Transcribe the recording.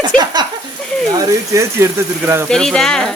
யாரு சேச்சி எடுத்து வச்சிருக்காங்க. தெரியுதா?